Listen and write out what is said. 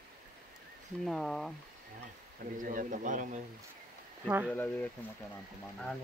No. Ya tomaron, me. Sí, yo la vi como que andaban tomando.